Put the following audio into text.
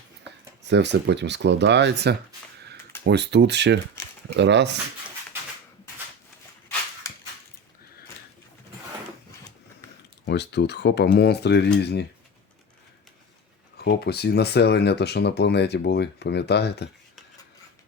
Це все потім складається. Ось тут ще раз. Ось тут. Хопа, монстри різні. Хоп, усі населення, то що на планеті були, пам'ятаєте?